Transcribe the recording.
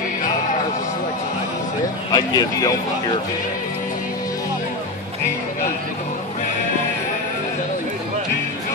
I can get a feel from here.